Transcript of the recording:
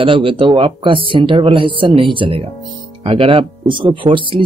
चलाओगे तो आपका सेंटर वाला हिस्सा नहीं चलेगा। अगर आप उसको फोर्सली